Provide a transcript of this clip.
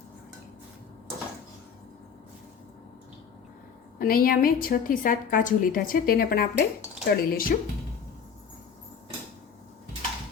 અને અહીંયા મેં 6થી 7 કાજુ લીધા છે, તેને પણ આપણે તળી લઈશું.